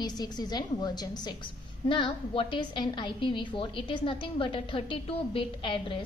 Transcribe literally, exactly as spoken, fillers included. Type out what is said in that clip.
six is in version six. Now what is an I P v four? It is nothing but a thirty-two bit address.